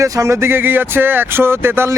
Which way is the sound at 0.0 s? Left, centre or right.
Right.